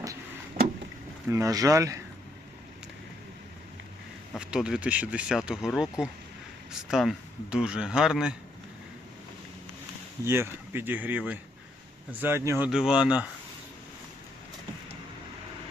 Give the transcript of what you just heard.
На жаль, авто 2010 року, стан дуже гарний. Є підігріви заднього дивана.